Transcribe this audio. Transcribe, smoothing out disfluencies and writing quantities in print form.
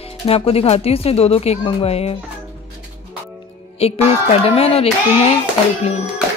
मैं आपको दिखाती हूँ, इसने दो दो केक मंगवाए हैं, एक पे है स्पाइडरमैन और एक पे है एरोप्लेन।